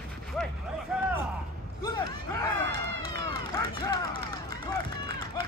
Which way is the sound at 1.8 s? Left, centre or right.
Centre.